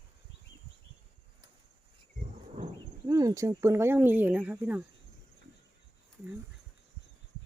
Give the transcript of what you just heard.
เชิงปืนก็ยังมีอยู่นะคะพี่น้อง